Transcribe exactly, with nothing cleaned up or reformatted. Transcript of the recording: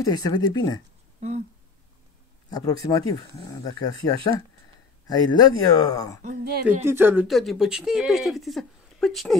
Uite, se vede bine. Mm. Aproximativ, dacă ar fi așa. I love you! De, Fetița lui tati, pe cine iubește fetița? Pe cine?